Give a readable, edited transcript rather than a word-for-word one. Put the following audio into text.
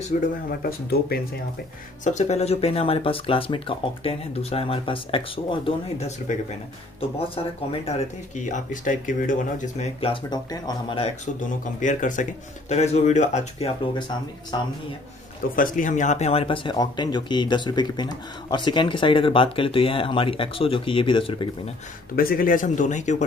इस वीडियो में हमारे पास दो पेन्स हैं यहाँ पे। सबसे पहला जो पेन है हमारे पास क्लासमेट का ऑक्टेन है, दूसरा है हमारे पास एक्सो, और दोनों ही 10 रुपये के पेन है। तो बहुत सारे कमेंट आ रहे थे कि आप इस टाइप की वीडियो बनाओ जिसमें क्लासमेट ऑक्टेन और हमारा एक्सो दोनों कंपेयर कर सकें। तो गाइस वो वीडियो आ चुकी है आप लोगों के सामने ही है। तो फर्स्टली हम यहाँ पे हमारे पास है ऑक्टेन जो कि 10 रुपये की पेन है, और सेकंड के साइड अगर बात करें तो यह है हमारी एक्सो जो कि ये भी 10 रुपये की पेन है। तो बेसिकली आज हम दोनों ही के ऊपर